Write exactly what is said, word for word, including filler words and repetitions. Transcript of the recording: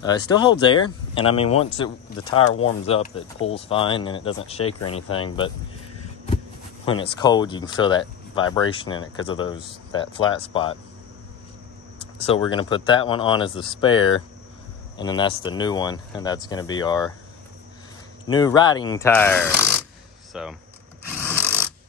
Uh, it still holds air, and I mean, once it, the tire warms up, it pulls fine and it doesn't shake or anything, but when it's cold, you can feel that vibration in it because of those that flat spot. So we're gonna put that one on as the spare, and then that's the new one, and that's gonna be our new riding tire. So.